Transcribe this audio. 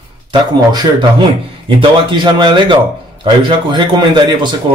Tá com mau cheiro? Tá ruim? Então aqui já não é legal. Aí eu já recomendaria você colocar.